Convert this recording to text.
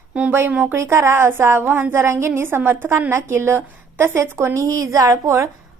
मुंबई मोकळी करा, असं आवाहन जरांगेंनी समर्थकांना केलं. तसेच कोणीही जाळपोळ.